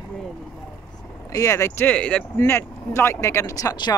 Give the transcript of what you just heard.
Yeah, they do. They're like they're going to touch